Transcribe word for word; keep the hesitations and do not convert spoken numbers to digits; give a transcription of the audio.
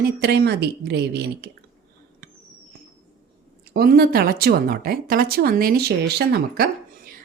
ഇത്രയും മതി ഗ്രേവി എനിക്ക്. ഒന്ന് തിളച്ച് വന്നോട്ടെ. തിളച്ച് വന്നതിന് ശേഷം നമുക്ക്